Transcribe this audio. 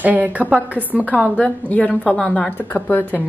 Kapak kısmı kaldı. Yarın falan da artık kapağı temiz.